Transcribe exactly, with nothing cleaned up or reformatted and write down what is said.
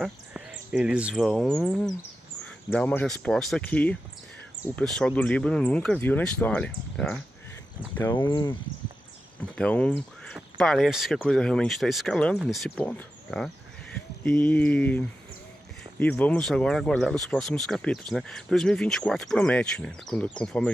Eles vão dar uma resposta que o pessoal do Líbano nunca viu na história, tá? Então, então parece que a coisa realmente está escalando nesse ponto, tá? E, e vamos agora aguardar os próximos capítulos, né? dois mil e vinte e quatro promete, né? Quando, conforme